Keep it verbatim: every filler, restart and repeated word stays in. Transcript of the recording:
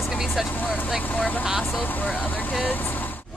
It's gonna be such more like more of a hassle for other kids.